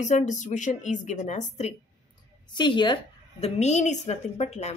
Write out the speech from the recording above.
Poisson distribution is given as 3. See here, the mean is nothing but lambda.